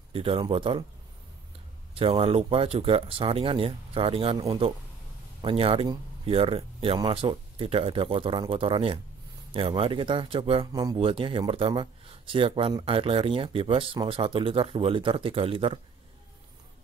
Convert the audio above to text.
Di dalam botol. Jangan lupa juga saringan ya, saringan untuk menyaring biar yang masuk tidak ada kotoran-kotorannya. Ya, mari kita coba membuatnya. Yang pertama, siapkan air lernya bebas, mau 1 liter, 2 liter, 3 liter.